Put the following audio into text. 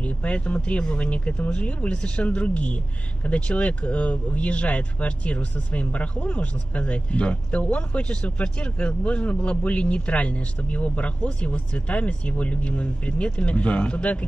И поэтому требования к этому жилью были совершенно другие. Когда человек въезжает в квартиру со своим барахлом, можно сказать, то он хочет, чтобы квартира как можно была более нейтральная, чтобы его барахло с его цветами, с его любимыми предметами туда.